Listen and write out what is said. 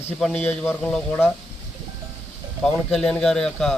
నర్సీపట్నం నియోజకవర్గంలో కూడా పవన్ కళ్యాణ్ గారి యొక్క